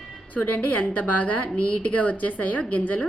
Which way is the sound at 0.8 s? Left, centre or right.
Left.